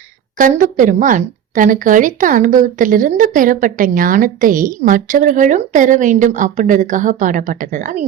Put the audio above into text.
கந்தப்பெருமான் தனக்கு அளித்த அனுபவத்திலிருந்து பெறப்பட்ட ஞானத்தை மற்றவர்களும் பெற வேண்டும் அப்படின்றதுக்காக பாடப்பட்டதுதான்.